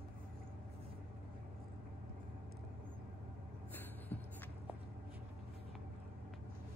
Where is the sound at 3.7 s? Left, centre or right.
Centre.